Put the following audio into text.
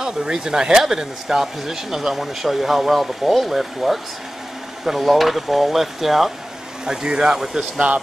The reason I have it in the stop position is I want to show you how well the bowl lift works. I'm going to lower the bowl lift down. I do that with this knob.